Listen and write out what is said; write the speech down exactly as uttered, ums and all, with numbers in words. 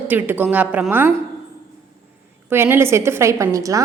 விட்டுக்கோங்க. அப்புறமா இப்போ எண்ணெயில் சேர்த்து ஃப்ரை பண்ணிக்கலாம்.